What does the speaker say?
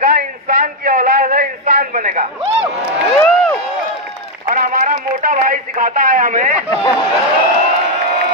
इंसान की औलाद है, इंसान बनेगा। और हमारा मोटा भाई सिखाता है हमें।